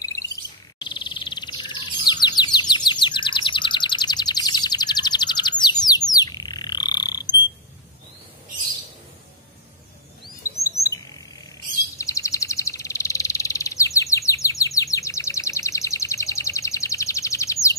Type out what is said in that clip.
(no speech)